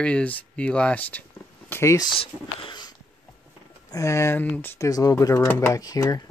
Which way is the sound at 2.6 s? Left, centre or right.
Left.